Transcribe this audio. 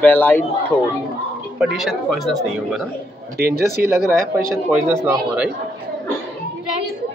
Belite toad, पर ये शायद पॉइजनस नहीं होगा ना, डेंजरस ये लग रहा है पर शायद पॉइजनस ना हो, राइट।